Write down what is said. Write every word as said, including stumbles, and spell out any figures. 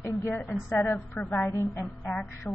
And get, instead of providing an actual.